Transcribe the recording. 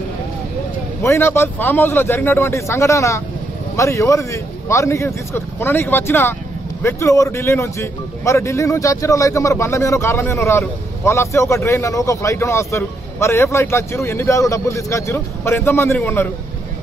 Moinabad farm house లో జరిగినటువంటి సంఘటన మరి ఎవరిది? వారిని కొననీకి వచ్చిన వ్యక్తులు ఎవరు ఢిల్లీ నుంచి? మరి ఢిల్లీ నుంచి వచ్చిన వాళ్ళు అయితే మరి బండ్ల మీద కార్ల మీద రారు. వాళ్ళు వస్తే ఒక ట్రైన్లను ఒక ఫ్లైట్ను వస్తారు. మరి ఏ ఫ్లైట్లు వచ్చారు, ఎన్ని బ్యాగులు డబ్బులు తీసుకొచ్చారు, మరి ఎంతమందిని కొన్నారు?